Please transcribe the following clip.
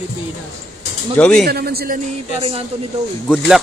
Pilipinas. Joey. Magkikita naman sila ni paring Anthony daw eh. Good luck.